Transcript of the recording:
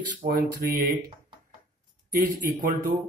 6.38 is equal to.